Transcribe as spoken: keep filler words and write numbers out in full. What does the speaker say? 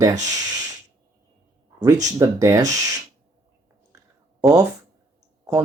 Dash, reach the dash of.